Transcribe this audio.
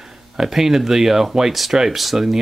I painted the white stripes on the